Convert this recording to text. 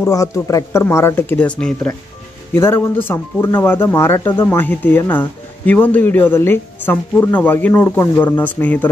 310 tractor ಮಾರಾಟಕ್ಕಿದೆ ಸ್ನೇಹಿತರೆ. ಇದರ ಒಂದು ಸಂಪೂರ್ಣವಾದ ಮಾರಾಟದ ಮಾಹಿತಿಯನ್ನು ಈ ಒಂದು ವಿಡಿಯೋದಲ್ಲಿ ಸಂಪೂರ್ಣವಾಗಿ ನೋಡ್ಕೊಂಡು ಬರೋಣ ಸ್ನೇಹಿತರೆ.